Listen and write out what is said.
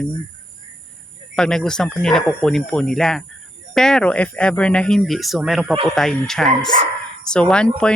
Pag nagustuhan po nila, kukunin po nila. Pero if ever na hindi, so meron pa po tayong chance. So 1.